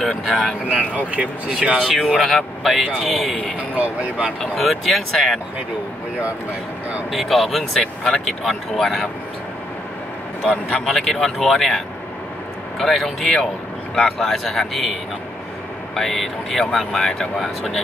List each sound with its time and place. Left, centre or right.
0.0 s speech: centre
1.1 s speech: centre
1.9 s speech: centre
3.5 s speech: right
4.4 s speech: centre
7.1 s speech: centre
7.8 s speech: centre
8.3 s speech: centre
10.5 s speech: centre
16.0 s speech: centre